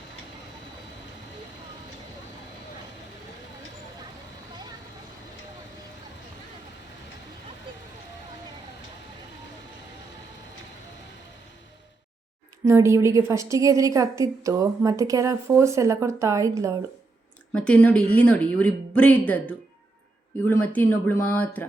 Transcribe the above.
ನೋಡಿ, ಇವಳಿಗೆ ಫಸ್ಟಿಗೆ ಹೆದರಿಕೆ ಆಗ್ತಿತ್ತು, ಮತ್ತು ಕೆಲವು ಫೋರ್ಸ್ ಎಲ್ಲ ಕೊಡ್ತಾ ಇದ್ಲು ಅವಳು. ಮತ್ತೆ ನೋಡಿ, ಇಲ್ಲಿ ನೋಡಿ, ಇವರಿಬ್ಬರೇ ಇದ್ದದ್ದು, ಇವಳು ಮತ್ತೆ ಇನ್ನೊಬ್ಳು ಮಾತ್ರ.